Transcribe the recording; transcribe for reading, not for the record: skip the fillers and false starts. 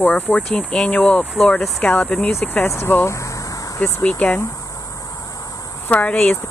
For our 14th annual Florida Scallop and Music Festival this weekend. Friday is the